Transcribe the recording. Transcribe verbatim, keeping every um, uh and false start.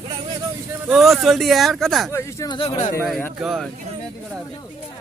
ओ सोल्टी यार कता? My God.